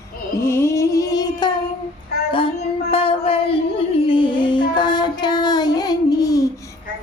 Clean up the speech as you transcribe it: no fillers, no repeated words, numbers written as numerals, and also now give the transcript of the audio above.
ఏక కల్పవల్లి కాత్యాయని.